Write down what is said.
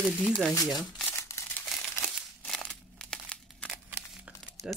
Dieser hier. Das